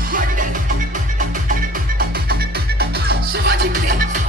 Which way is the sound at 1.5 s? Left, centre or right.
Right.